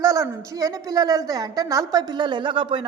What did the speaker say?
నుంచి ఎన్ని పిల్లలు వెళ్తాయి అంటే 40 పిల్లలు వెళ్ళకపోయినా.